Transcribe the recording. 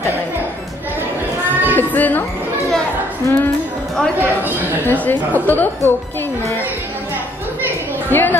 普通の？うん。おいしい。おいしい。ホットドッグ大きいね。ゆうな。